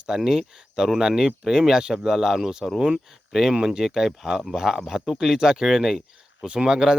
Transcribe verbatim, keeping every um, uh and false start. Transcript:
असताना तरुणांनी प्रेम या शब्दाला अनुसरून, प्रेम म्हणजे काय भा भा भातुकलीचा खेळ नाही. कुसुमाग्रज.